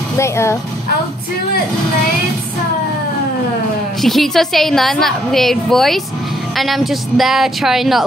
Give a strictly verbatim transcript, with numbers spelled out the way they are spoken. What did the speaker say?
Later. I'll do it later. She keeps on saying that in that weird voice, and I'm just there trying not.